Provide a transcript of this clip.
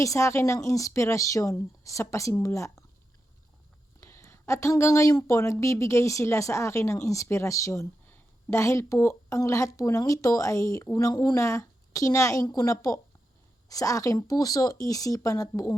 Sa akin ng inspirasyon sa pasimula. At hanggang ngayon po, nagbibigay sila sa akin ng inspirasyon. Dahil po ang lahat po ng ito ay unang-una, kinain ko na po sa aking puso, isipan at buong